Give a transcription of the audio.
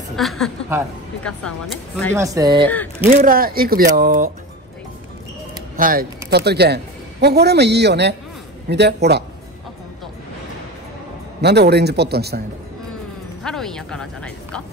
はい。ゆかさんはね。続きまして、三浦育苗。はい、鳥取県。これもいいよね。見て、ほら。あ、本当。なんでオレンジポットにしたんやろ。うん、ハロウィンやからじゃないですか。